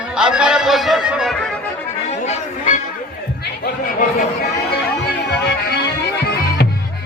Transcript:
আপনারা বসুন। বসুন, বসুন।